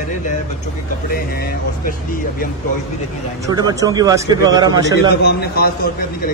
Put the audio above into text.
है, बच्चों के कपड़े हैं और स्पेशली अभी हम टॉयज भी देखने जाएंगे। छोटे बच्चों की बास्केट वगैरह माशाल्लाह। हमने खास तौर पे अपनी।